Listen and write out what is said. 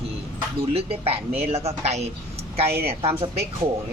ดูดลึกได้ 8 เมตร แล้วก็ไกลไกลเนี่ยตามสเปคโข่ง